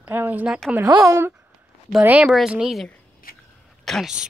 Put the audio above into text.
Apparently he's not coming home, but Amber isn't either. Kind of.